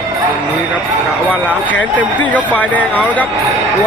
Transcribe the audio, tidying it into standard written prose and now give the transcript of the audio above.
ตรงนี้ครับกะว่าล้างแค้นเต็มที่ครับฝ่ายแดงเอาละครับ